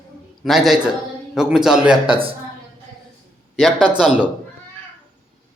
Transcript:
नाही जायचं. हो, मी चाललो एकटाच, एकटाच चाललो.